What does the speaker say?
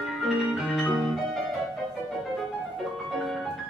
(no speech)